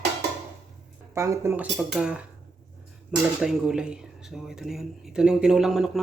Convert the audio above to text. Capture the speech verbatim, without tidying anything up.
Pangit naman kasi pagka malanta yung gulay. So ito na yun. Ito na yung tinulang manok na.